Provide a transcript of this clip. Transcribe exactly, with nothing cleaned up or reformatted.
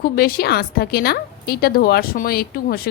খুব বেশি আঁশ থাকে না। এইটা ধোয়ার সময় একটু ঘষে।